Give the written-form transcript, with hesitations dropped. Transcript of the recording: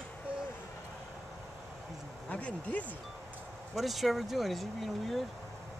I'm getting dizzy. What is Trevor doing? Is he being weird?